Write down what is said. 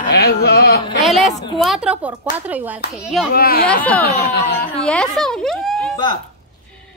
Eso. Él es 4x4 igual que yo. Y eso. Y eso. Va.